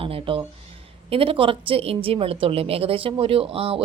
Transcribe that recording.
കേട്ടോ. എന്നിട്ട് കുറച്ച് ഇഞ്ചിയും വെളുത്തുള്ളിയും ഏകദേശം ഒരു